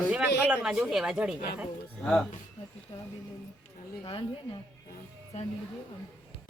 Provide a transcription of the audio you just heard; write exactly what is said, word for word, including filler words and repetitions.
જેવા કલરમાં જોઈએ એવા જડી જાય. હા. હાલ હે ને. ચાંદલી.